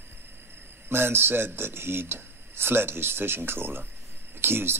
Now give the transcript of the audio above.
Man said that he'd fled his fishing trawler, accused.